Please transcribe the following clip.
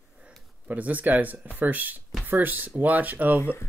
But is this guy's first watch of